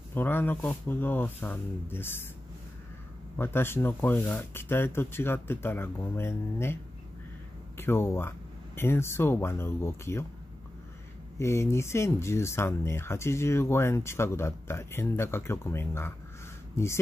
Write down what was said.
虎の子不動産です。私の声が期待と違ってたらごめんね。今日は円相場の動きよ。2013年85円近くだった円高局面が。